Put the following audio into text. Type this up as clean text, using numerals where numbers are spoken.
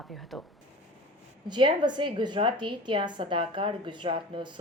આવ્યો હતો. જ્યાં વસે ગુજરાતી ત્યાં સદાકાળ ગુજરાતનો.